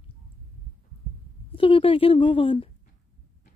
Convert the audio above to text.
I think we better get a move on.